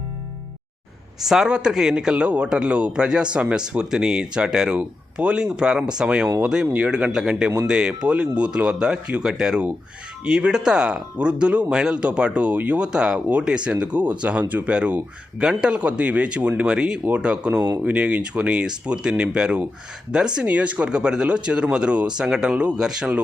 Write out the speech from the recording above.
సార్వత్రిక ఎన్నికల్లో ఓటర్లు ప్రజాస్వామ్య స్ఫూర్తిని చాటారు. పోలింగ్ ప్రారంభ సమయం ఉదయం 7 గంటల కంటే ముందే పోలింగ్ బూత్ల వద్ద క్యూ కట్టారు. ఈ విడత వృద్ధులు, మహిళలతో పాటు యువత ఓటేసేందుకు ఉత్సాహం చూపారు. గంటల కొద్దీ వేచి ఉండి మరీ ఓటు హక్కును వినియోగించుకొని స్ఫూర్తిని నింపారు. దర్శి నియోజకవర్గ పరిధిలో చెదురుమదురు సంఘటనలు, ఘర్షణలు.